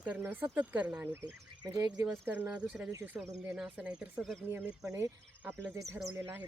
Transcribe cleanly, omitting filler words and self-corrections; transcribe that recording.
करणं, सतत करणं आणि ते म्हणजे एक दिवस करणं, दुसऱ्या दिवशी सोडून देणं असं नाही, तर सतत नियमितपणे आपलं जे ठरवलेलं आहे.